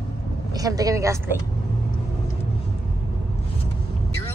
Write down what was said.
এখান থেকে আমি গাছ নেই।